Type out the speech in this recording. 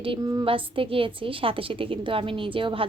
ডিম ভাজতে গিয়েছি, সাথে সাথে কিন্তু আমি নিজেও।